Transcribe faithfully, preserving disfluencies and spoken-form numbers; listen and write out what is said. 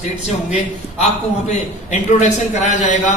State से होंगे, आपको वहां पे इंट्रोडक्शन कराया जाएगा।